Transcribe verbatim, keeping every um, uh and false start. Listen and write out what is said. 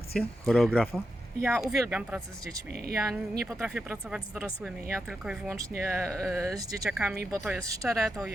Choreografa? Ja uwielbiam pracę z dziećmi. Ja nie potrafię pracować z dorosłymi. Ja tylko i wyłącznie e, z dzieciakami, bo to jest szczere, to